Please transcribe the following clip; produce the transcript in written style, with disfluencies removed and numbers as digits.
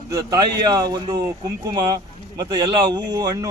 ತಾಯಿಯ ಒಂದು ಕುಂಕುಮ ಮತ್ತು ಎಲ್ಲ ಹೂವು ಹಣ್ಣು.